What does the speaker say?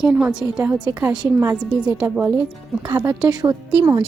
হচ্ছে এটা হচ্ছে খাসির মাছবি যেটা বলে। খাবারটা সত্যি মজা।